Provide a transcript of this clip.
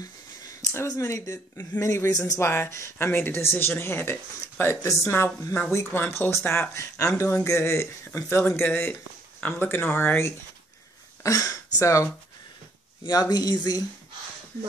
There was many, many reasons why I made the decision to have it. But this is my week one post-op. I'm doing good. I'm feeling good. I'm looking all right. So, y'all be easy.